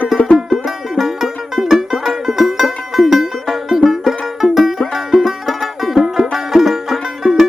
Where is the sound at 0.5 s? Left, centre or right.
Centre.